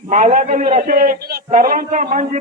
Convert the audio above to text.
माल्याकवी असे सर्वांचा मन.